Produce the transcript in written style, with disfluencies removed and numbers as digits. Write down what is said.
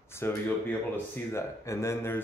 So you'll be able to see that. And then there's